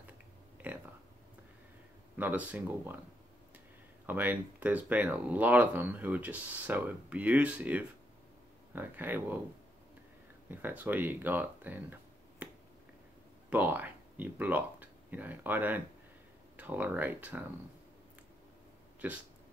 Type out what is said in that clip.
Ever. Not a single one. I mean, there's been a lot of them who are just so abusive. Okay, well, if that's all you got, then bye. You're blocked. You know, I don't tolerate just